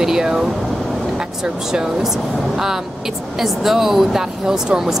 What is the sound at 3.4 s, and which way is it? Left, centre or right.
Speech, centre.